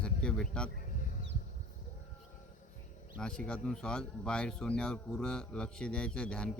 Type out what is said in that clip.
झटके भेटतात. नाशिकातून श्वास बाहेर सोडण्यावर पूर्ण लक्ष द्यायचं, ध्यान.